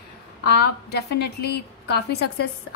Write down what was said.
आप डेफिनेटली काफ़ी सक्सेस।